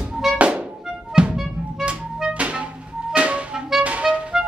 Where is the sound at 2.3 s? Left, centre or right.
Right.